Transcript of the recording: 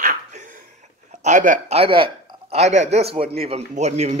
I bet this wouldn't even